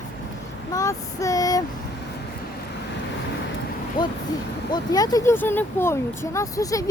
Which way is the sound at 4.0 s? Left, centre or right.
Centre.